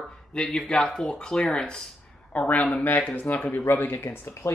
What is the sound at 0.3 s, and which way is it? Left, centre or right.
Speech, centre.